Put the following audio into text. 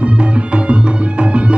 (no speech)